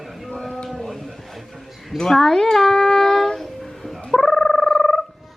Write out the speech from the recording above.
이리 와. 자유라.